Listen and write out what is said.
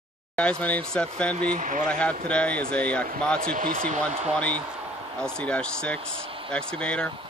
Guys, my name's Seth Fenby, and what I have today is a Komatsu PC120 LC-6 excavator.